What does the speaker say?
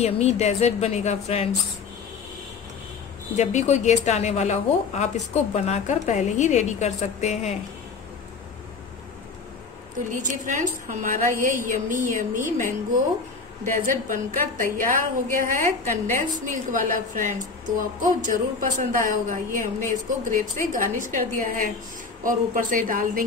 Yummy desert बनेगा friends. जब भी कोई गेस्ट आने वाला हो आप इसको बनाकर पहले ही रेडी कर सकते हैं। तो लीजिए फ्रेंड्स, हमारा ये yummy yummy mango desert बनकर तैयार हो गया है, कंडेंस मिल्क वाला फ्रेंड्स। तो आपको जरूर पसंद आया होगा। ये हमने इसको ग्रेप से गार्निश कर दिया है और ऊपर से डाल देंगे।